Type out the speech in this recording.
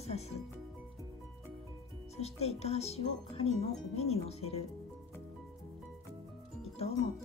刺す。そして糸端を針の上に乗せる。糸を持っ